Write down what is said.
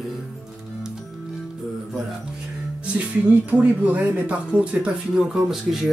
Voilà. C'est fini pour les Blu-ray, mais par contre, c'est pas fini encore parce que j'ai